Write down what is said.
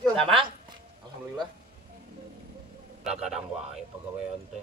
Damang? Alhamdulillah. Kadang wae pagawean teh.